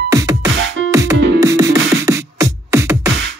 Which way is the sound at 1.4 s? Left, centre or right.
Centre.